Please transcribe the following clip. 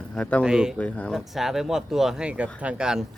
หาตำรวจไปหา รักษาไปมอบตัวให้กับทางการ